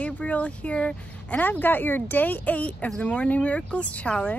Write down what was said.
Gabriel here, and I've got your day 8 of the Morning Miracles Challenge.